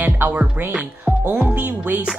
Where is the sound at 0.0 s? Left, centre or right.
Right.